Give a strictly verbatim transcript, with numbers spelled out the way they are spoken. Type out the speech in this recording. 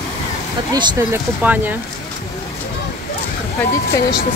Отлично для купания. Проходить, конечно,